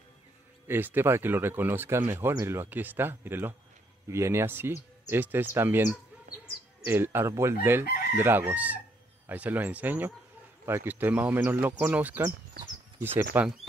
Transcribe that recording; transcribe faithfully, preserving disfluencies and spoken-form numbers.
Este, para que lo reconozcan mejor, mírenlo, aquí está, mírenlo. Viene así. Este es también el árbol del Dragos. Ahí se los enseño para que ustedes más o menos lo conozcan y sepan.